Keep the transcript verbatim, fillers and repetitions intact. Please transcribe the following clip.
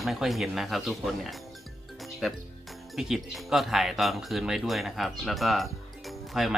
ไม่ค่อยเห็นนะครับ ทุกคนเนี่ย แต่ พี่กิตก็ถ่ายตอนกลางคืนไว้ด้วยนะครับ แล้วก็ ค่อยมา